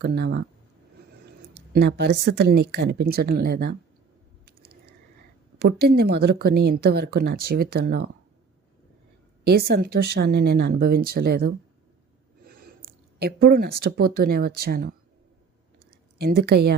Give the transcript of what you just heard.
కున్నావా? నా పరిస్థితులు నీకు కనిపించడం లేదా? పుట్టింది మొదలుకొని ఇంతవరకు నా జీవితంలో ఏ సంతోషాన్ని నేను అనుభవించలేదు. ఎప్పుడూ నష్టపోతూనే వచ్చాను. ఎందుకయ్యా?